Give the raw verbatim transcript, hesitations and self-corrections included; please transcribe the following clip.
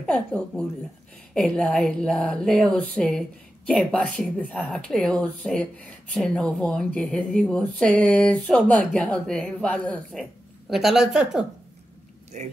Το πουλά. Έλα, έλα, λέω σε, και πάση θα κλαίω σε, ψενοβόν και δίβω σε, σώμα δε βάζω σε. Το καταλάβεις αυτό;